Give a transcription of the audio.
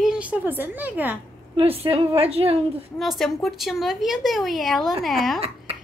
O que a gente tá fazendo, nega? Nós estamos vadiando. Nós estamos curtindo a vida, eu e ela, né?